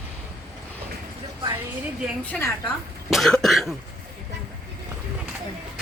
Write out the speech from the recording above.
ഇത് പഴേരി ജംഗ്ഷൻ ആട്ടോ.